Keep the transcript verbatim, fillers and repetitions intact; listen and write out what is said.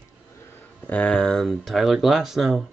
And Tyler Glasnow.